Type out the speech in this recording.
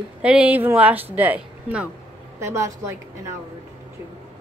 They didn't even last a day. No, they last like an hour or two.